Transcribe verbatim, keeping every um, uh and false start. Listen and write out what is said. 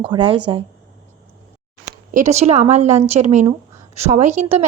ঘোরাই যায়। এটা ছিল আমার লাঞ্চের মেনু। সবাই কিন্তু।